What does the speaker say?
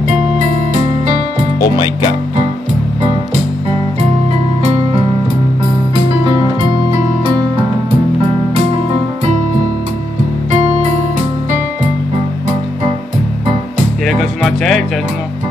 Oh my God. Tiene que ser una chelcha, eso no.